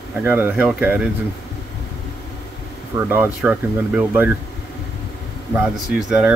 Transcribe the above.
I got a Hellcat engine for a Dodge truck I'm going to build later. I just used that air.